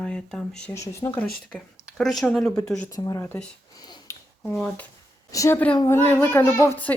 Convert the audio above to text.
Там ще щось. Ну, коротше таке. Коротше, вона любить дуже цим гратись. От. Ще прям велика любов — це.